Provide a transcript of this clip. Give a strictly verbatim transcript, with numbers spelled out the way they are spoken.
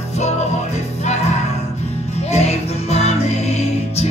forty-five, gave the money to.